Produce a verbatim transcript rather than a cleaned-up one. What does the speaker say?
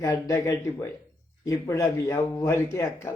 గడ్డకట్టిపోయాయి. ఇప్పుడు అవి ఎవ్వరికీ అక్కర్లేదు.